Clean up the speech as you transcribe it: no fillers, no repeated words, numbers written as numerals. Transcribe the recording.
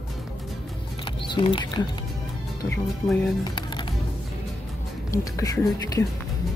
Сумочка. Тоже вот Майами. Вот кошелечки.